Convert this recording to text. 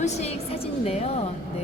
결혼식 사진이네요. 네.